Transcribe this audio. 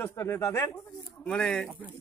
নেতাদের মানে।